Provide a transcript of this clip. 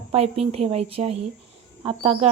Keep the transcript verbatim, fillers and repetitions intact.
Piping ठेवायची आहे. आता गा.